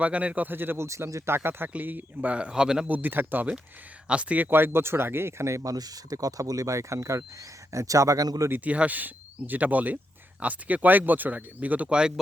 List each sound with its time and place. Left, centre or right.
0.0 s speech: right
0.9 s speech: right; by 2.8 s centre
2.8 s speech: right
4.1 s speech: right
4.4 s speech: right
8.6 s speech: right
11.9 s speech: centre